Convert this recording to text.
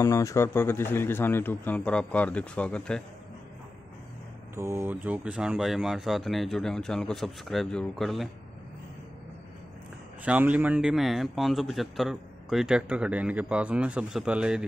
नमस्कार, प्रगतिशील किसान यूट्यूब चैनल पर आपका हार्दिक स्वागत है। तो जो किसान भाई हमारे साथ नहीं जुड़े हों, चैनल को सब्सक्राइब जरूर कर लें। शामली मंडी में 575 कई ट्रैक्टर खड़े हैं इनके पास में। सबसे पहले ये।